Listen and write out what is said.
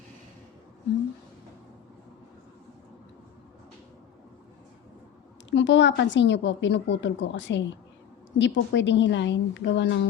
Kung po mapapansin nyo po, pinuputol ko kasi hindi po pwedeng hilahin. Gawa ng